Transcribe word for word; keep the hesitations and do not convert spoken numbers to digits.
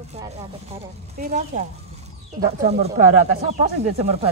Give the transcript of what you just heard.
Barat barat. Piro aja? Enggak jamur barat. Sapa sing ndek jamur barat?